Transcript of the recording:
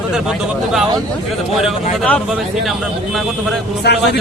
বদ্ধ করতে হবে আহন, ঠিক আছে, বহিরাগত যাতে কোনোভাবে সিট আমরা বুক না করতে পারে কোনো।